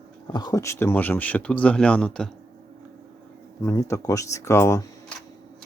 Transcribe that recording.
А хочете, можемо ще тут заглянути. Мені також цікаво.